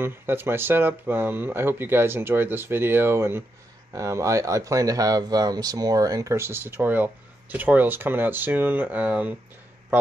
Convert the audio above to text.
That's my setup. I hope you guys enjoyed this video, and I plan to have some more ncurses tutorials coming out soon.